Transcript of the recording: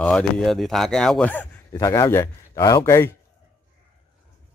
Rồi đi tha cái áo đi tha cái áo về. Trời ơi, ok.